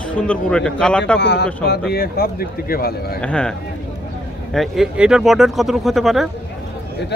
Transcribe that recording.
সুন্দর গরু এটা, কালারটাও কিন্তু বেশ চমৎকার। দিয়ে সব দিক থেকে ভালো হয়। হ্যাঁ, এটার বর্ডার কতটুকু হতে পারে? এটা।